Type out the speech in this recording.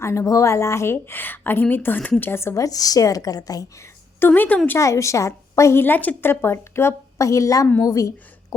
अनुभव आला आहे आणि मी तो तुमच्यासोबत शेअर करत आहे. तुम्ही तुमच्या आयुष्यात पहिला चित्रपट किंवा पहिला मूवी.